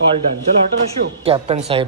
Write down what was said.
All done. चलो हटो रशु। Captain साहब।